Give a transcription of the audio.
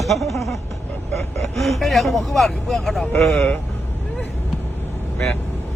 แค่เดี๋ยวก็บอกคือบ้านคือเมืองเขาดอก เออ แม่